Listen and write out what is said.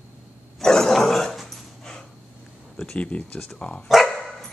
The TV's just off.